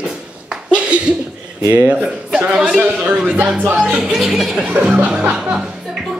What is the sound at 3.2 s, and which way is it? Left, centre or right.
Speech, right.